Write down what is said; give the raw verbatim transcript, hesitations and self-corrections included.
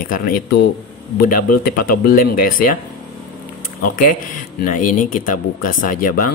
Karena itu double tap atau belem guys ya. Oke, nah ini kita buka saja bang.